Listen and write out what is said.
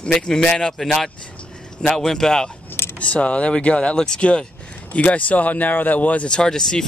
Make me man up and not wimp out. So there we go, that looks good. You guys saw how narrow that was. It's hard to see.